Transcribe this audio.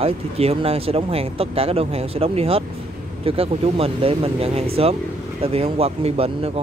Thì chiều hôm nay sẽ đóng hàng, tất cả các đơn hàng sẽ đóng đi hết cho các cô chú mình để mình nhận hàng sớm. Tại vì hôm qua cũng bị bệnh nên con.